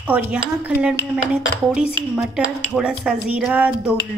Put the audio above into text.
और यहाँ खल्लड़ में मैंने थोड़ी सी मटर, थोड़ा सा ज़ीरा, 2